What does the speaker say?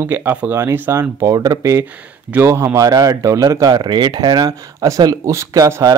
कि अफ़गानिस्तान बॉर्डर पे जो हमारा डॉलर का रेट है ना, असल उसका सारा।